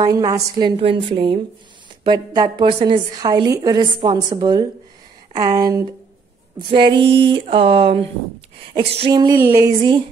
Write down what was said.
Masculine twin flame, but that person is highly irresponsible and very extremely lazy.